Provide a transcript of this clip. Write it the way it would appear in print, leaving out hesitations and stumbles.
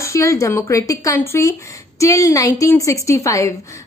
Democratic country till 1965.